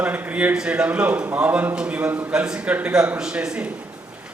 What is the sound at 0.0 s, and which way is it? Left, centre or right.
Speech, right.